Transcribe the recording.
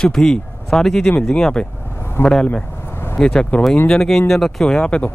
भी सारी चीज़ें मिल जाएंगी यहाँ पे बड़ैल में। ये चेक करो भाई, इंजन के इंजन रखे हुए हैं यहाँ पे तो।